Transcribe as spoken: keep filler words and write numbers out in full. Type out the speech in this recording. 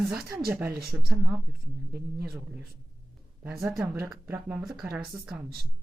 Zaten cebelleşiyorum. Sen ne yapıyorsun yani? Beni niye zorluyorsun? Ben zaten bırakıp bırakmamada kararsız kalmışım.